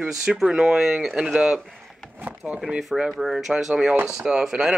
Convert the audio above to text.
He was super annoying, ended up talking to me forever and trying to sell me all this stuff, and I ended